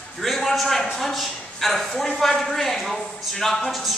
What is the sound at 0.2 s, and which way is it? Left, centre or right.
A man's voice, centre.